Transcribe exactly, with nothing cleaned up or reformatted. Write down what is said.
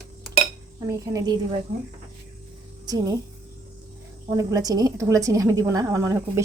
আমি এখানে দিয়ে দিব এখন চিনি, অনেকগুলো চিনি। এতগুলো চিনি আমি দিব না, আমার মনে হয় খুব বেশি।